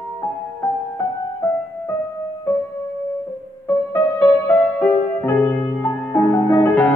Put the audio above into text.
(no speech)